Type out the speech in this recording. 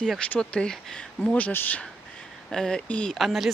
Якщо ти можеш і аналізувати.